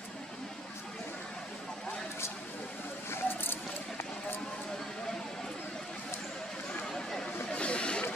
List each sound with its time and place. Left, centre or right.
3.1 s keys jangling: left
6.9 s chatter: centre
7.5 s a sound: left